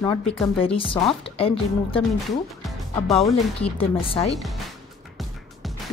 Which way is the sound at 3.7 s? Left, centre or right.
Left.